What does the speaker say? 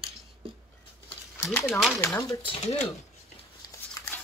Moving on to number 2.